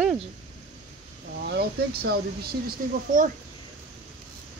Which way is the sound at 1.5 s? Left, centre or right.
Right.